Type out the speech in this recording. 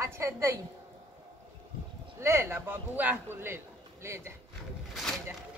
अच्छे दई ले ला बबुआ को, ले ला, ले जा, ले जा।